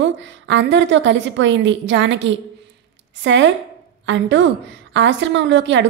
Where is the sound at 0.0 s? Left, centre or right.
Right.